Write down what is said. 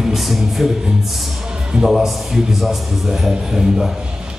In Philippines in the last few disasters they had, and.